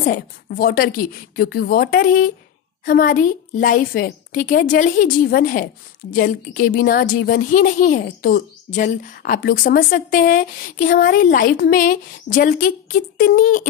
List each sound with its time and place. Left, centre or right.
0.0 s a woman's voice: left